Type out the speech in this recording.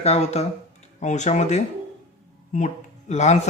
काय होतं? अंशामध्ये लहान.